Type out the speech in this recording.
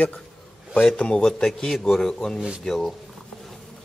Поэтому вот такие горы он не сделал.